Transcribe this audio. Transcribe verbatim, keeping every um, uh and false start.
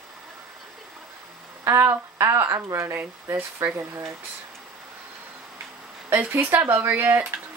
Ow, ow, I'm running. This freaking hurts. Is peacetime over yet?